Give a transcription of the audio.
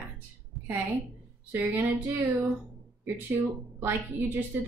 Okay, so you're going to do your two, like you just did.